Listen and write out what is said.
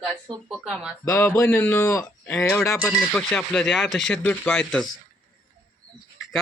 काय सोपं काम असतं? बाबा बहिणींनो, एवढा आपण पक्ष आपलं ते आता शेत भेटतो आहेतच.